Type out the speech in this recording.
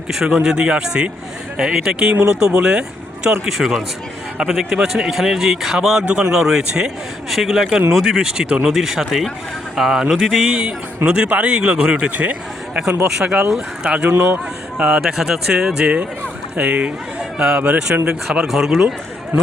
কিশোরগঞ্জের দিকে আসছি, এটাকেই মূলত বলে চর কিশোরগঞ্জ। আপনি দেখতে পাচ্ছেন এখানের যে খাবার দোকানগুলো রয়েছে সেগুলো একটা নদী বেষ্টিত, নদীর সাথেই, নদীর পাড়েই এগুলো গড়ে উঠেছে। এখন বর্ষাকাল, তার জন্য দেখা যাচ্ছে যে এই রেস্টুরেন্টের খাবার ঘরগুলো।